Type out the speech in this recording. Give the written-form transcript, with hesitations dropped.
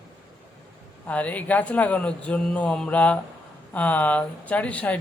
আর এই গাছ লাগানোর জন্য আমরা চারি সাইড।